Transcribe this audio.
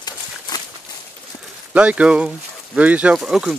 Leiko, wil je zelf ook een